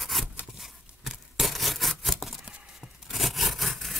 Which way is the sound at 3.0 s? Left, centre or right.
Centre.